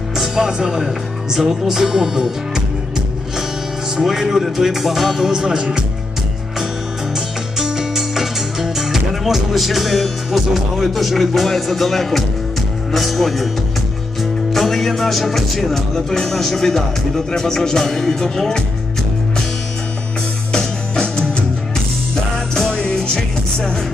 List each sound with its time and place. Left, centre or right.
0.3 s speech: centre
4.0 s speech: centre
7.2 s music: centre
12.9 s speech: centre
14.2 s music: centre
16.0 s speech: centre
20.5 s music: centre
22.7 s music: left